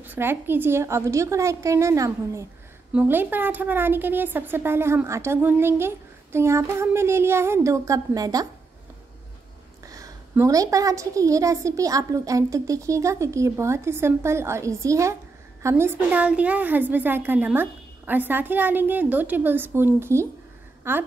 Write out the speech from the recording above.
Subscribe कीजिए और video को लाइक करना ना भूलें। मुगलई पराठा बनाने के लिए सबसे पहले हम आटा गूंद लेंगे। तो यहाँ पे हमने ले लिया है 2 कप मैदा। मुगलई पराठे की ये रेसिपी आप लोग एंड तक देखिएगा क्योंकि ये बहुत ही सिंपल और इजी है। हमने इसमें डाल दिया है हस्ब ज़ायका नमक और साथ ही डालेंगे 2 टेबलस्पून घी। आप